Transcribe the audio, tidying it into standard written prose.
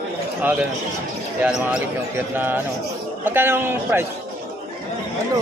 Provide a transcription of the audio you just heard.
Ah, ganun. Yan mga guys, yung cute na ano. Magkano ang price? Ano?